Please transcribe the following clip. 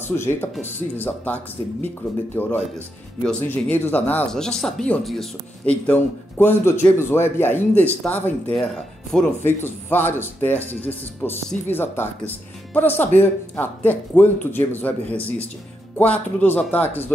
Sujeita a possíveis ataques de micrometeoroides, e os engenheiros da NASA já sabiam disso. Então, quando James Webb ainda estava em terra, foram feitos vários testes desses possíveis ataques para saber até quanto James Webb resiste. 4 dos ataques